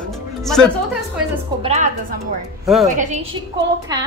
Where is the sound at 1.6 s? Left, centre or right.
Right.